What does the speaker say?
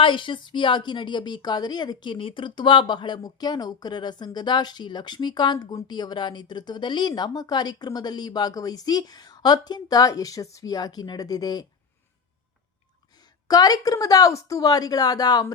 ಯಶಸ್ವಿಯಾಗಿ ನಡೆಯಬೇಕಾದರೆ ಅದಕ್ಕೆ ನೇತೃತ್ವ ಬಹಳ ಮುಖ್ಯ. ನೌಕರರ ಸಂಘದ ಶ್ರೀ ಲಕ್ಷ್ಮೀಕಾಂತ್ ಗುಂಟಿಯವರ ನೇತೃತ್ವದಲ್ಲಿ ನಮ್ಮ ಕಾರ್ಯಕ್ರಮದಲ್ಲಿ ಭಾಗವಹಿಸಿ ಅತ್ಯಂತ ಯಶಸ್ವಿಯಾಗಿ ನಡೆದಿದೆ. ಕಾರ್ಯಕ್ರಮದ ಉಸ್ತುವಾರಿಗಳಾದ.